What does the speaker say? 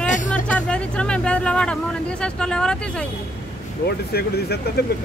ఏంటి మరి సార్ బెదిరించినా మేము బెదిరిలో వాడం, మమ్మల్ని తీసేసేటోళ్ళు ఎవరో తీసేయండి. నోటీస్ చేయకుండా తీసేస్తే.